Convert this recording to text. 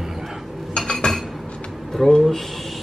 Terus.